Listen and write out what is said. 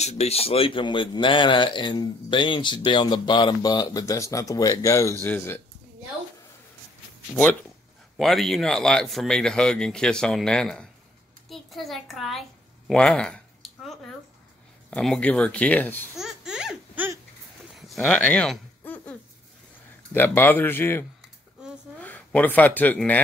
Should be sleeping with Nana and Bean should be on the bottom bunk, but that's not the way it goes, is it? Nope. What? Why do you not like for me to hug and kiss on Nana? Because I cry. Why? I don't know. I'm going to give her a kiss. Mm-mm. I am. Mm-mm. That bothers you? Mm-hmm. What if I took Nana?